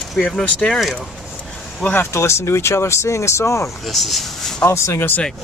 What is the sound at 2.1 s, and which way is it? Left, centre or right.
Speech, left.